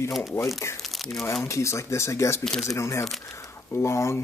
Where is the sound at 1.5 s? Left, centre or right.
Left.